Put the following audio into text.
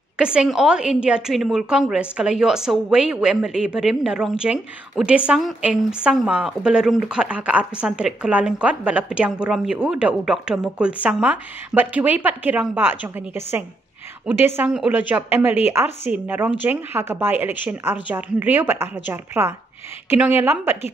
Keseng All India Trinamool Congress kala yo so way u MLA barim na Rongjeng udesang eng Sangma ubalarung dukhat ha ka arpusan trek kalalengkot bala pediang burom yu da u Dr. Mukul Sangma bat ki wei pat kirang ba jong kani keseng. Udesang ulajab MLA RC na Rongjeng ha ka by election arjar nriu bat arjar pra. Kinong elam bat ki.